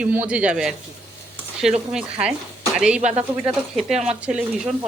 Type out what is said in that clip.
মজে যাবে আর কি, সেরকমই খায়। আর এই বাঁধাকপিটা তো খেতে আমার ছেলে ভীষণ।